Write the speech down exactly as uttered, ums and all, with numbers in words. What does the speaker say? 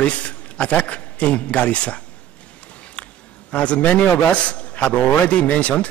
Attack in Garissa. As many of us have already mentioned,